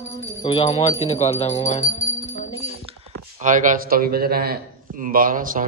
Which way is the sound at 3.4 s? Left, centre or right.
Right.